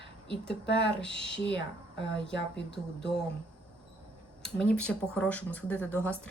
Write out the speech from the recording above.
І тепер ще я піду до. Мені б ще по-хорошому сходити до.